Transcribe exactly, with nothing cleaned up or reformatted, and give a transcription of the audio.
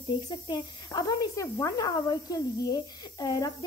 देख सकते हैं। अब हम इसे वन आवर के लिए रख।